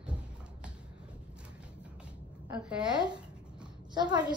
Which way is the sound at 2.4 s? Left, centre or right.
Centre.